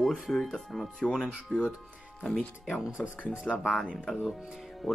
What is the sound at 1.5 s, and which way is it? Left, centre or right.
Speech, left.